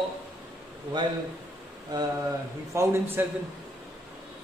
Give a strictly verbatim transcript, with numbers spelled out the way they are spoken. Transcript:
While uh, he found himself in